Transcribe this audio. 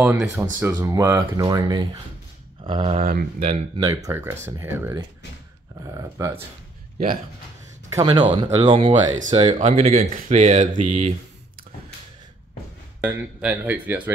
On this one still doesn't work, annoyingly. Then no progress in here really. But yeah, coming on a long way. So I'm going to go and clear the, and then hopefully that's ready.